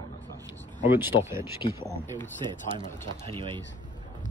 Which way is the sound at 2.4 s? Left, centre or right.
Centre.